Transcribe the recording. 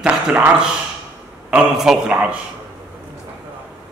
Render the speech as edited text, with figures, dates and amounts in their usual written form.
تحت العرش أو من فوق العرش؟